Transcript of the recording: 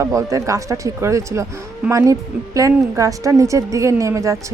বলতে গাছটা ঠিক করে দিচ্ছিল, মানি প্ল্যান্ট গাছটা নিচের দিকে নেমে যাচ্ছে।